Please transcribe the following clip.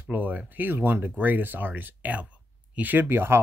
Floyd, he was one of the greatest artists ever. He should be a Hall.